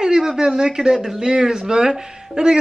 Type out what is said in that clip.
Ain't even been looking at the lyrics, bro. That nigga.